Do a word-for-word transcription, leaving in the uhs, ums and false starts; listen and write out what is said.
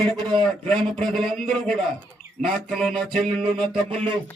కూడా గ్రామ ప్రజలందరూ కూడా, నా అక్కలు, నా చెల్లెళ్ళు, నా తమ్ముళ్ళు.